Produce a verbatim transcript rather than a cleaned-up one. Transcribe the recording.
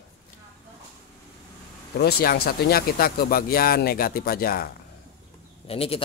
Terus yang satunya kita ke bagian negatif aja. Nah, ini kita